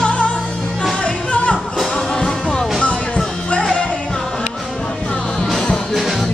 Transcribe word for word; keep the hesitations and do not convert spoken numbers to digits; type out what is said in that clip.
来。